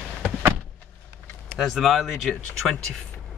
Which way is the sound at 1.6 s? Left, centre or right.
Centre.